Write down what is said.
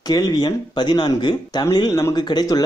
கேள்வி எண் 14. தமிழில் நமக்கு கிடைத்துள்ள